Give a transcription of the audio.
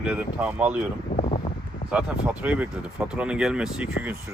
Dedim tamam, alıyorum. Zaten faturayı bekledim. Faturanın gelmesi 2 gün sürdü.